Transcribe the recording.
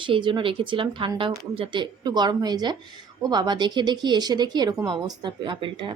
সেই জন্য রেখেছিলাম ঠান্ডা যাতে একটু গরম হয়ে যায়। ও বাবা, দেখে দেখি এসে দেখি এরকম অবস্থা আপেলটা।